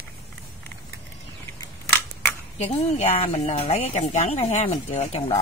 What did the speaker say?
Trứng ra mình lấy cái tròng trắng thôi ha, mình chừa tròng đỏ.